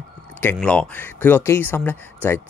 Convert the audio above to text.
勁咯，佢個機芯咧就係。